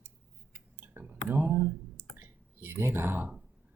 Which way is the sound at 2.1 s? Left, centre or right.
Right.